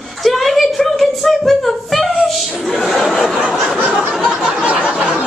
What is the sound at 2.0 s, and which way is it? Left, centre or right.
Chuckle, centre.